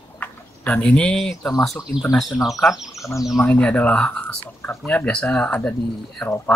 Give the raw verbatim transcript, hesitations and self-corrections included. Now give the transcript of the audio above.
Dan ini termasuk international cut karena memang ini adalah shortcutnya, biasanya ada di Eropa.